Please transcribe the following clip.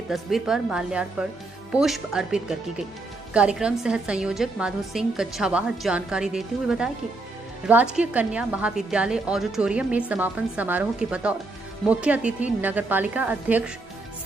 तस्वीर पर माल्यार्पण पुष्प अर्पित कर की गई। कार्यक्रम सह संयोजक माधो सिंह कच्छावाह जानकारी देते हुए बताया कि राजकीय कन्या महाविद्यालय ऑडिटोरियम में समापन समारोह के बतौर मुख्य अतिथि नगरपालिका अध्यक्ष।